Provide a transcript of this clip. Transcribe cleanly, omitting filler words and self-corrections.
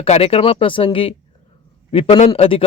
कार्यक्रमाप्रसंगी विपणन अधिकारी.